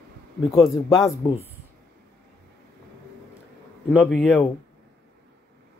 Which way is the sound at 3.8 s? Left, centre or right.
Centre.